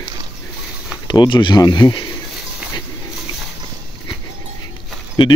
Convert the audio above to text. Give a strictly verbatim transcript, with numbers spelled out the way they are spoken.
Todos os anos, viu? E de